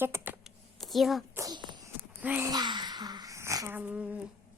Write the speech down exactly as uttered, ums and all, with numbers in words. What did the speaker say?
Я так хотіла. Бляха.